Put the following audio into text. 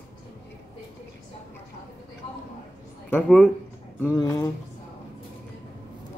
That's what. Mm-hmm.